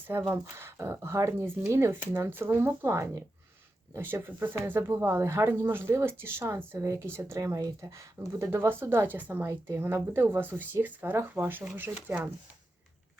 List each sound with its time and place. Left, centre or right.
0.3 s speech: right
3.9 s speech: right
9.5 s speech: right